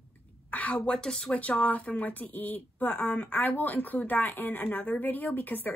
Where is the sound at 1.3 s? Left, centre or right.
Left.